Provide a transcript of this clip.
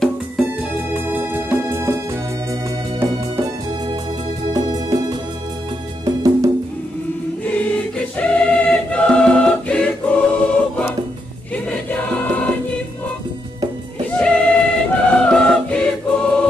Ni kishindo kikubwa kimejaa nyimbo, kishindo kikubwa.